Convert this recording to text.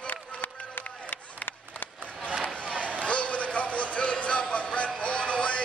For the Red Alliance. Blue with a couple of tubes up, but red pulling away.